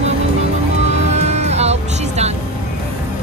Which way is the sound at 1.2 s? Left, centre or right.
Centre.